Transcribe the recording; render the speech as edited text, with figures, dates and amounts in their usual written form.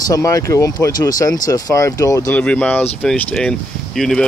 Nissan Micra 1.2 Acenta, 5-door delivery miles, finished in Universal.